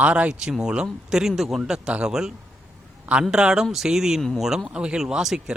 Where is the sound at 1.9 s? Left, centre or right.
Centre.